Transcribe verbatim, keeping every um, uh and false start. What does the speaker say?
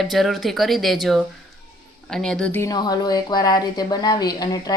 જરૂરથી કરી દેજો અને દૂધીનો હલવો એકવાર આ રીતે બનાવી અને ટ્રાય.